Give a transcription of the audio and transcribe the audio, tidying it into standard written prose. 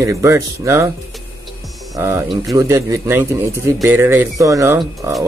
Reverse, no? Included with 1983, very rare to, no?